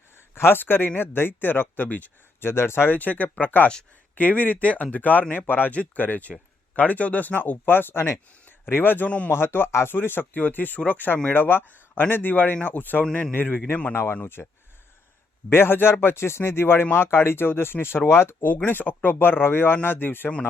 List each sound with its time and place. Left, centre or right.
0.3 s speech: left
2.4 s speech: left
2.9 s speech: left
9.0 s speech: left
9.3 s speech: left
13.9 s speech: left
14.4 s speech: centre
15.4 s speech: left
18.4 s speech: left